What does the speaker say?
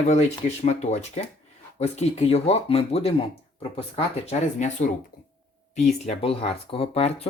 Невеличкі шматочки, оскільки його ми будемо пропускати через м'ясорубку. Після болгарського перцю.